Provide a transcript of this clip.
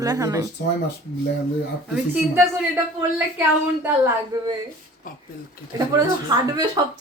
লেখা নাই। 6 মাস লেখা, up to 6 আমি চিন্তা করি এটা পড়লে কেমনটা লাগবে। আপেল কেটে এটা পরে তো হাঁটবে সব।